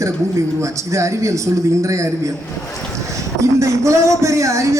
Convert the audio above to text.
பூமி உருவாச்சு. இது அறிவியல் சொல்லுது, இன்றைய அறிவியல். இந்த இவ்வளவு பெரிய அறிவியல்.